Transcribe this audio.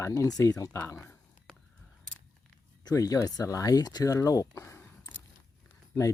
ารอินทรีย์ต่างๆ ช่วยย่อยสลายเชื้อโรค ใน